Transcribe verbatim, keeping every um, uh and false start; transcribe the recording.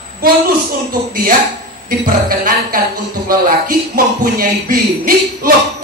Bonus untuk dia, diperkenankan untuk lelaki mempunyai bini.